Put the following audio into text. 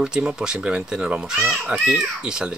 Último, pues simplemente nos vamos aquí y saldría.